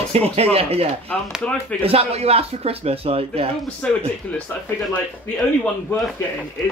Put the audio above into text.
Spock's brother. But I figured... Is that what you asked for Christmas? Like, the film was so ridiculous that I figured, like, the only one worth getting